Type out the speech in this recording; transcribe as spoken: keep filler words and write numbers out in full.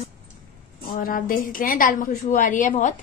और आप देख सकते हैं दाल में खुशबू आ रही है बहुत।